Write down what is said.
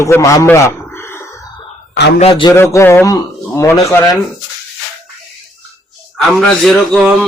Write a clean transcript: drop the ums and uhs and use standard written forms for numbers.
আমরা যেরকম মনে করেন, আমরা যেরকম।